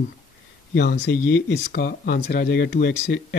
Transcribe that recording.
यहाँ से ये इसका आंसर आ जाएगा 2x।